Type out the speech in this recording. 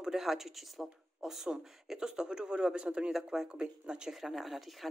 Bude háček číslo 8. Je to z toho důvodu, aby jsme to měli takové jakoby načechrané a nadýchané.